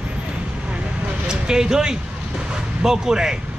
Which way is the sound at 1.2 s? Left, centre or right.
Centre.